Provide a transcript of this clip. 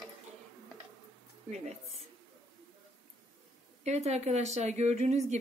Evet. Evet arkadaşlar, gördüğünüz gibi.